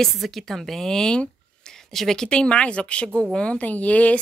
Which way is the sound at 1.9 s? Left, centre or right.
Centre.